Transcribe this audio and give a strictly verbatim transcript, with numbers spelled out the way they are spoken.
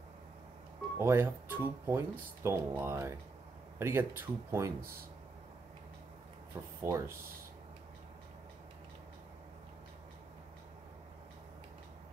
Oh, I have two points? Don't lie. How do you get two points for force?